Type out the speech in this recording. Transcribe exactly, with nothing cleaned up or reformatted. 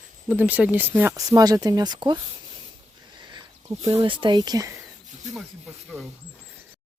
Будемо сьогодні смя- смажити м'яско. Купили стейки. Ты, Максим, построил.